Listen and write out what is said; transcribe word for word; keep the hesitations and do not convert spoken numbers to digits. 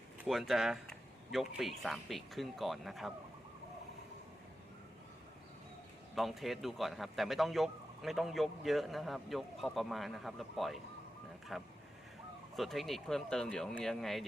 ควรจะ ยกปีกสามปีกขึ้นก่อนนะครับ ลอง test ดูก่อนนะครับ แต่ไม่ต้องยกไม่ต้องยกเยอะนะครับ ยกพอประมาณนะครับ แล้วปล่อยนะครับ ส่วนเทคนิคเพิ่มเติมเดี๋ยวยังไง